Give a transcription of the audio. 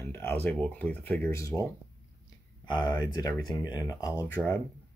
And I was able to complete the figures as well. I did everything in olive drab.